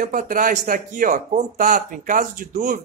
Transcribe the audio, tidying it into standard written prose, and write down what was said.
Tempo atrás, está aqui, ó, contato. Em caso de dúvida,